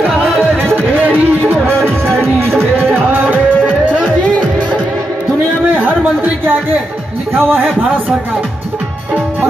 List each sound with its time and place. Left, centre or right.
0.4 s music: centre
0.9 s a sound: right
1.7 s music: right
2.9 s music: right
6.2 s a sound: right
7.3 s a man's voice: right